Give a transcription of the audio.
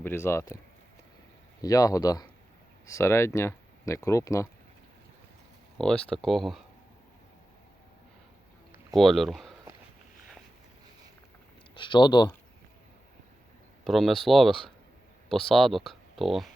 Обрізати. Ягода середня, не крупна. Ось такого кольору. Щодо промислових посадок, то